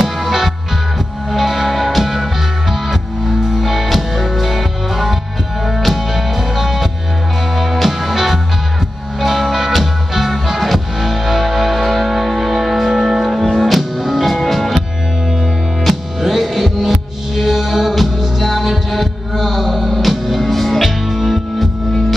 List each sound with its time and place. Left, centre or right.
0.0 s music: centre
15.8 s music: centre